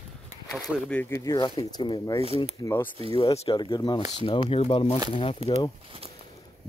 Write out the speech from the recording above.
Hopefully it'll be a good year. I think it's going to be amazing. Most of the U.S. got a good amount of snow here about a month and a half ago.